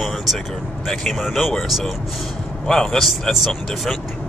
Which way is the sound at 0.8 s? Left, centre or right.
Centre.